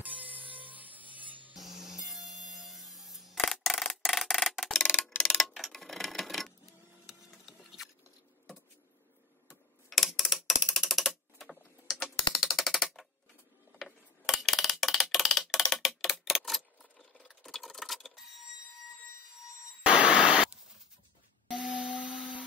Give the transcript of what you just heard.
(no speech)